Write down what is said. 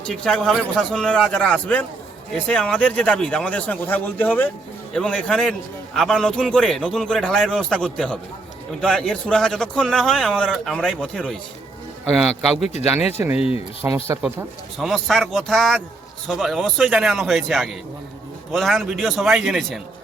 ঠিকঠাকভাবে প্রশাসনেরা যারা আসবেন, এসে আমাদের যে দাবি, আমাদের সঙ্গে কথা বলতে হবে এবং এখানে আবার নতুন করে ঢালাইয়ের ব্যবস্থা করতে হবে এবং এর সুরাহা যতক্ষণ না হয় আমরা এই পথে রয়েছি। কাউকে কি জানিয়েছেন এই সমস্যার কথা? সমস্যার কথা সবাই অবশ্যই জানানো হয়েছে, আগে প্রধান বিডিও সবাই জেনেছেন।